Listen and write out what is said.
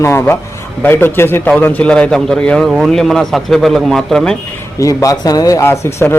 అబ్బా. బయట వచ్చేసి 1000 చిల్లర అయితే అమ్ముతారు. ఓన్లీ మన సబ్స్క్రైబర్లకు మాత్రమే ఈ బాక్స్ అనేది ఆ 600.